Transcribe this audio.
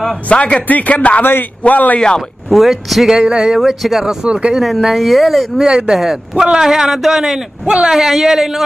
Saaka tii ka dhacday waa la yaabay. Wejiga Ilaahay, wejiga rasuulka inaynaan yeelayn miyay dhaheen? Wallaahi aanan doonaynin, wallaahi aan yeelaynin.